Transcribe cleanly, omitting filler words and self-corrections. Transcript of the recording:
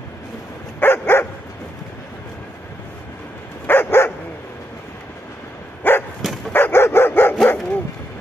(no speech)